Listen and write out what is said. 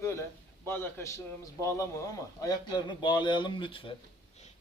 Böyle bazı arkadaşlarımız bağlamıyor ama ayaklarını bağlayalım lütfen.